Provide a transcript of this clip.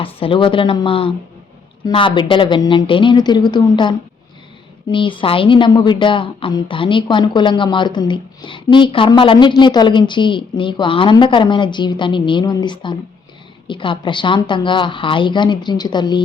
అస్సలు వదలనమ్మా. నా బిడ్డల వెన్నంటే నేను తిరుగుతూ ఉంటాను. నీ సాయిని నమ్ము బిడ్డ, అంతా నీకు అనుకూలంగా మారుతుంది. నీ కర్మలన్నిటినీ తొలగించి నీకు ఆనందకరమైన జీవితాన్ని నేను అందిస్తాను. ఇక ప్రశాంతంగా హాయిగా నిద్రించు తల్లి.